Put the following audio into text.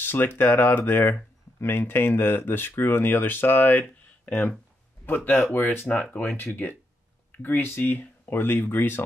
Slick that out of there, maintain the screw on the other side, and put that where it's not going to get greasy or leave grease.